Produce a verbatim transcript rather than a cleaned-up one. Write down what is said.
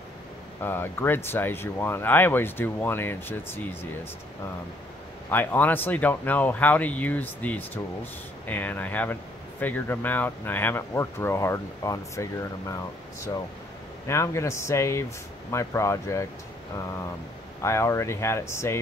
uh, grid size you want. I always do one inch, it's easiest. Um, I honestly don't know how to use these tools, and I haven't figured them out, and I haven't worked real hard on figuring them out. So now I'm gonna save my project. Um, I already had it saved.